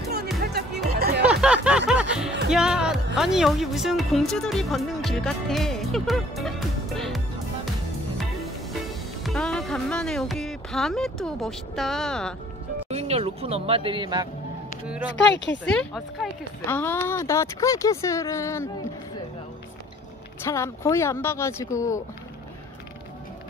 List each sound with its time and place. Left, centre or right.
0.4 s music: right
1.2 s music: centre
2.5 s speech: centre
9.2 s speech: centre
12.9 s speech: right
15.3 s speech: left
15.6 s speech: centre
20.4 s speech: centre